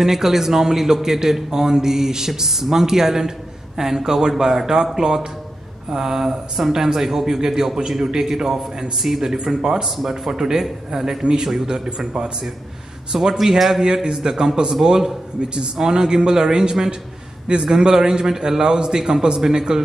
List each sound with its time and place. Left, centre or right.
0.0 s a man's voice: centre
8.9 s a man's voice: centre
13.1 s a man's voice: right
13.4 s a man's voice: centre
13.8 s a man's voice: right
15.5 s a man's voice: right
18.6 s a man's voice: right